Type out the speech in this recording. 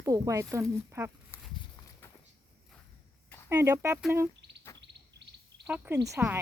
ปลูกไว้ต้นผัก แม่เดี๋ยวแป๊บนึง ผักขึ้นฉ่าย